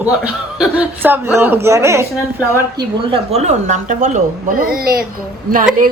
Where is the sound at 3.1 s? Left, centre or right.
Right.